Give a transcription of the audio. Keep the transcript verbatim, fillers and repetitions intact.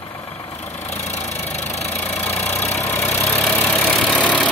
(no speech)